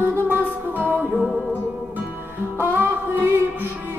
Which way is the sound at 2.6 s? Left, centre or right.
Right.